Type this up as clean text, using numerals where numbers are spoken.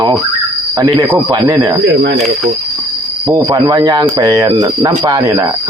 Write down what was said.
เอา อันนี้เลขความฝันเนี่ย เรื่องมาไหนครับปู่ ปู่ฝันว่าย่างไปน้ำปลาเนี่ยน่ะ